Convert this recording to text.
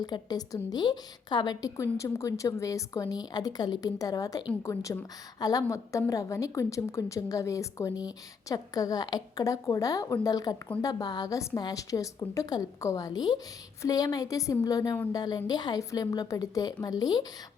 కట్టేస్తుంది కాబట్టి కొంచెం కొంచెం వేసుకొని అది కలిపిన తర్వాత ఇంకొంచెం అలా మొత్తం రవ్వని కొంచెం కొంచెంగా వేసుకొని చక్కగా ఎక్కడా కూడా ఉండలు కట్టకుండా బాగా స్మాష్ చేసుకుంటూ కలుపుకోవాలి. ఫ్లేమ్ అయితే సిమ్లోనే ఉండాలండి. హై ఫ్లేమ్లో పెడితే మళ్ళీ